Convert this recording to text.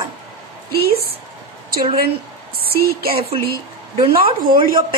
Please, children, see carefully. Do not hold your